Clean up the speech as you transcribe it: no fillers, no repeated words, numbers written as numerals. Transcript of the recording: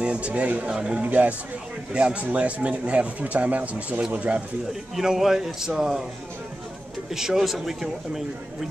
Then today, when you guys down to the last minute and have a few timeouts and you're still able to drive the field. You know what? It shows that we can. I mean, we